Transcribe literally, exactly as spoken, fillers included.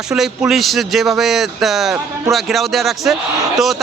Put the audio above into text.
আসলে এই পুলিশ যেভাবে আহ, পুরা ঘেরাও দেওয়া রাখছে তো।